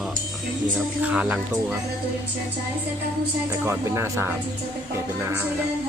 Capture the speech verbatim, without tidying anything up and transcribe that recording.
นี่ครับคานหลังตู้ครับ แต่ก่อนเป็นหน้าสามเปลี่ยนเป็นหน้าห้าครับ